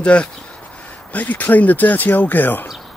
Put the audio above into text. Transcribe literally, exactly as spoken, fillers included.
And uh, maybe clean the dirty old girl.